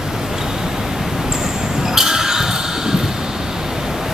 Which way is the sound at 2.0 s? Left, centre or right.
Centre.